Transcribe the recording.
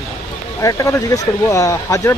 আর একটা কথা জিজ্ঞেস করবো, হাজরা।